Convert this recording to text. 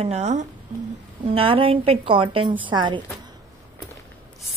Narayanpet cotton saree.